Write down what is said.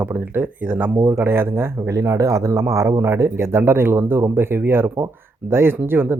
அப்படின்னு சொல்லிட்டு. இது நம்ம ஊர் கிடையாதுங்க, வெளிநாடு. அதுவும் இல்லாமல் அரபு நாடு. இங்கே தண்டனைகள் வந்து ரொம்ப ஹெவியாக இருக்கும். தயவு செஞ்சு வந்து.